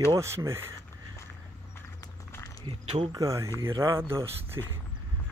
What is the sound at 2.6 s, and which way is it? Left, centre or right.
Speech, right.